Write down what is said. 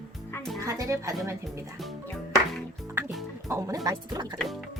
하나. 카드를 받으면 됩니다. 한 개. 엄마는 나이스 두루마기 카드.